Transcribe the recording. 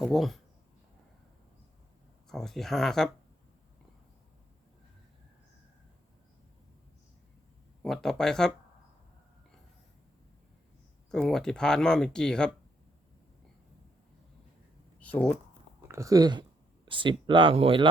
วง เข้าที่5ครับ งวดต่อไปครับ ก็งวดที่ผ่านมาเมื่อกี้ครับ สูตรก็คือ10ล่างหน่วย